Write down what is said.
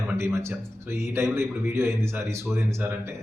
అనమాట ఈ మధ్య. సో ఈ టైంలో ఇప్పుడు వీడియో ఏంది సార్, ఈ సోది ఏంది సార్ అంటే,